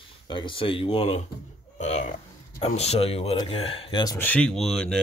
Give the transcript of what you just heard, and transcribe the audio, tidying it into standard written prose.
Like I say, you wanna, I'm gonna show you what I got. Got some sheet wood there.